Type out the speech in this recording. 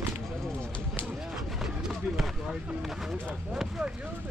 It'd be like riding in your 4x4.